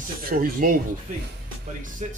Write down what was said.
So he's mobile. Feet, but he sits.